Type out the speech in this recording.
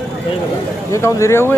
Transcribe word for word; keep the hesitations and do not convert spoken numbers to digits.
ये कौन धीरे हुए?